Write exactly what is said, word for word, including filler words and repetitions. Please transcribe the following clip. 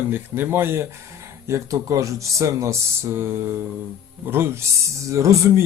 Немає, як то кажуть, все в нас е, розуміє.